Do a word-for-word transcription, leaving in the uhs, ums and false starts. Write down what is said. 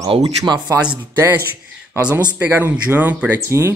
A última fase do teste, nós vamos pegar um jumper aqui.